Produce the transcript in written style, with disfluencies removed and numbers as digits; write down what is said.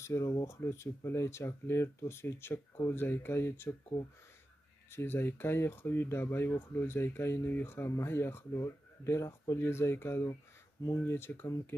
راوخلو څوپلی چاکلیټ، تاسو یې چک کو، ذایقه یې چک کو، چې ذایقه یې ښه وي ډبه یې واخلو، ذایقه یې نه وي ښه مه یې اخلو. ډېره ښکلې ذایقه ده. مونږ یې چې کوم.